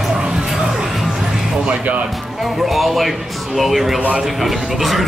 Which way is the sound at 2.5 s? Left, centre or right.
Centre.